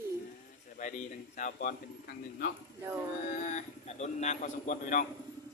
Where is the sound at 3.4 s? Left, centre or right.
Left.